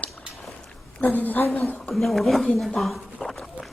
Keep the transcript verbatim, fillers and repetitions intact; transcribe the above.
나 진짜 살면서 근데 오렌지는 나.